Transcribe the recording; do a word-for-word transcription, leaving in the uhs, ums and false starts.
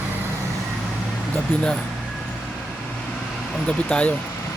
Gabi na. Ang gabi tayo.